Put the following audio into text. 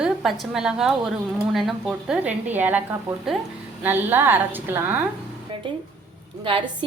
பச்சை மிளகாய் ஒரு 3 எண்ணம் போட்டு 2 ஏலக்காய் போட்டு நல்லா அரைச்சிக்கலாம். இந்த அரிசி.